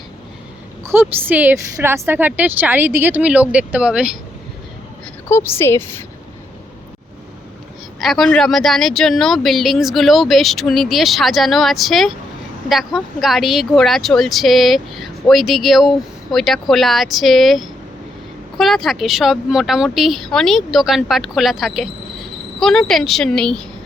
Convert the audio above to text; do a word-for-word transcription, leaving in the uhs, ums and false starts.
খুব সেফ, রাস্তাঘাটের চারিদিকে তুমি লোক দেখতে পাবে, খুব সেফ। এখন রমাদানের জন্য বিল্ডিংসগুলোও বেশ টুনি দিয়ে সাজানো আছে। দেখো গাড়ি ঘোড়া চলছে, ওই দিকেও ওইটা খোলা আছে, খোলা থাকে সব, মোটামুটি অনেক দোকানপাট খোলা থাকে, কোনো টেনশন নেই।